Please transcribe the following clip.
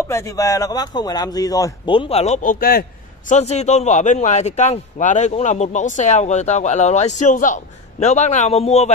Này thì về là các bác không phải làm gì rồi, 4 quả lốp ok. Sơn si tôn vỏ bên ngoài thì căng. Và đây cũng là một mẫu xe người ta gọi là nói siêu rộng. Nếu bác nào mà mua về.